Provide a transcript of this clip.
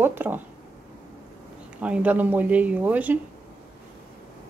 Outro, ó. Ainda não molhei hoje.